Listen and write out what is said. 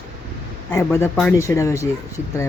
અહીંયા બધા પાણી ચડાવે છે શીતળા.